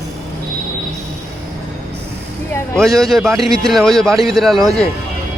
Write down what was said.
ওই যে বাটির ভিতরে না, ওই যে বাটির ভিতরে আলো, ওই যে।